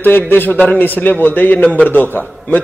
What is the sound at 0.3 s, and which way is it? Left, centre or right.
A man's voice, left.